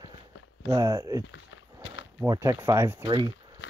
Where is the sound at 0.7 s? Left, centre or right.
Centre.